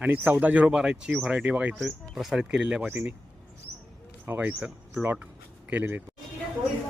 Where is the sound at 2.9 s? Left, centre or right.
Right.